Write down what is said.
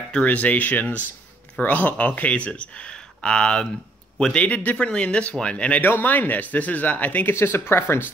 Vectorizations for all cases. What they did differently in this one, and I don't mind this, this is, I think it's just a preference